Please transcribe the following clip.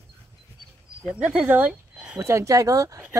Đẹp nhất thế giới. Một chàng trai có.